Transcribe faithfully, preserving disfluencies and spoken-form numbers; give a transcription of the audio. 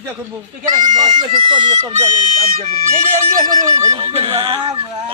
বিয়া করবো। তুই কেন করবো? পাঁচ বছর তোর নিয়ে তোর বিয়া আমি বিয়া করবো। এই আমি বিয়ে করবো। বাবা।